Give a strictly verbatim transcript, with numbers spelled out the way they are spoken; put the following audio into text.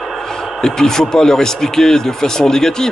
Et puis il ne faut pas leur expliquer de façon négative.